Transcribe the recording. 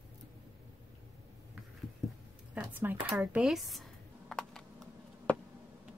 That's my card base.